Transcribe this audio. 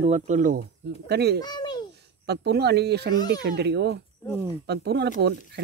Dua tulo. Kani pagpuno ani isandik sa diri oh. Pagpuno na pod.